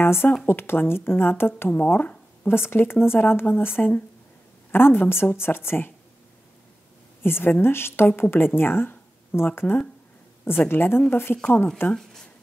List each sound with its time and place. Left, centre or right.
0.0 s speech: left
1.7 s speech: left
2.4 s speech: left
7.2 s speech: left
11.4 s speech: centre